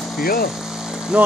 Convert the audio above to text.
Yeah. No.